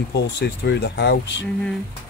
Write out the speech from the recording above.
Impulses through the house.